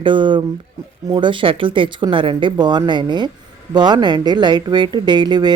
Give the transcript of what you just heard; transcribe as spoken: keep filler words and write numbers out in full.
మూడో షర్ట్లు తెచ్చుకున్నారండి, బాగున్నాయని. బాగున్నాయండి, light weight, daily wear.